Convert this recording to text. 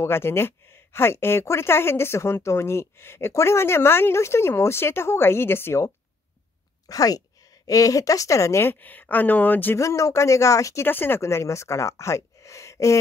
画でね。はい。これ大変です、本当に。これはね、周りの人にも教えた方がいいですよ。はい。下手したらね、自分のお金が引き出せなくなりますから。はい。